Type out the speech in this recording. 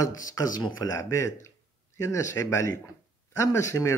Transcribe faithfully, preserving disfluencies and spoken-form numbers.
تقزموا في العباد يا الناس، عيب عليكم. اما سمير.